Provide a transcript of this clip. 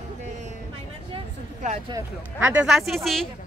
Haideți la Sisi!